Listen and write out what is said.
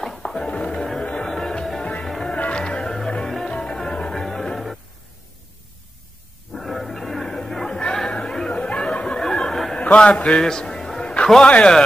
Quiet, please. Quiet!